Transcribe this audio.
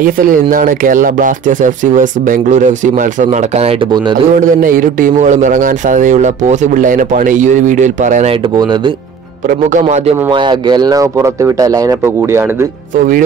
ISL ഇന്നാണ് Kerala Blasters FC versus Bengaluru FC മത്സരം നടക്കാനായിട്ട് പോകുന്നത്. അതുകൊണ്ട് തന്നെ ഇരു ടീമുകളും ഇറങ്ങാൻ സാധ്യതയുള്ള പോസിബിൾ ലൈനപ്പാണ് ഈ ഒരു വീഡിയോയിൽ പറയാനായിട്ട് പോകുന്നത്. പ്രമുഖ മാധ്യമമായ ഗെൽനാവ് പുറത്തുവിട്ട ലൈനപ്പ് കൂടിയാണിത്. So video